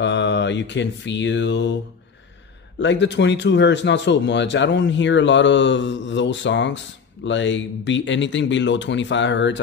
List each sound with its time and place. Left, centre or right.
0.0 s speech: left
2.8 s speech: left